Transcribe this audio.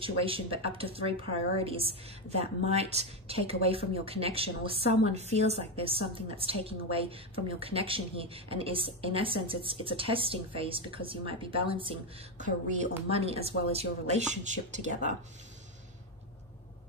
Situation, but up to three priorities that might take away from your connection, or someone feels like there's something that's taking away from your connection here, and is in essence it's a testing phase because you might be balancing career or money as well as your relationship together.